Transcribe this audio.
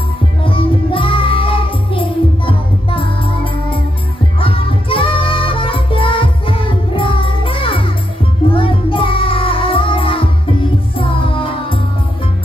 Lenggar ditata, aja padha sembrono, bunda ora bisa.